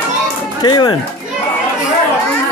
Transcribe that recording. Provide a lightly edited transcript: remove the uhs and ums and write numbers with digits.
Kaylin.